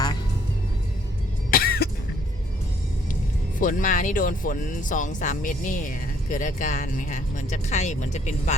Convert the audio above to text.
ฝนมานี่โดนฝน2-3 เม็ดนี่เกิดอาการนะคะเหมือนจะไข้เหมือนจะเป็นหวัด